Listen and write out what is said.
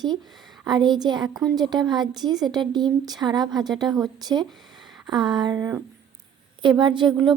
আর এই যে এখন যেটা ভাজছি সেটা ডিম ছাড়া ভাজাটা হচ্ছে। আর এবার যেগুলো